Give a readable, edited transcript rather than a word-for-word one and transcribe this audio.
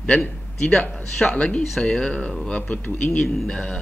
Dan tidak syak lagi saya apa tu ingin.